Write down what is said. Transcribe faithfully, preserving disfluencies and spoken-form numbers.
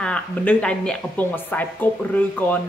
មនុស្សដែលអ្នកកំពុងសេពគប់ឬក៏។